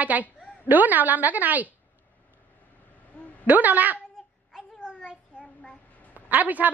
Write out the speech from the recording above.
Chạy. Đứa nào làm đã cái này? Đứa nào làm? Ai phải sao?